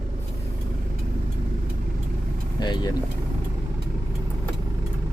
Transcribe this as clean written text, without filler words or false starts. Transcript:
แอร์เย็น